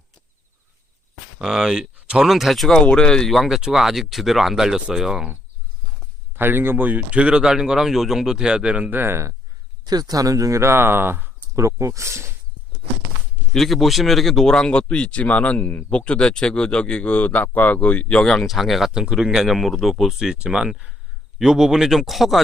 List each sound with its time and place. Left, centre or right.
1.4 s speech: centre
2.7 s speech: centre
6.3 s speech: right
9.8 s speech: right
11.5 s speech: right
13.5 s speech: centre